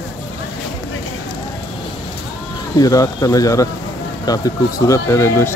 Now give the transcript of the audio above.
ये रात का नज़ारा काफ़ी खूबसूरत है रेलवे।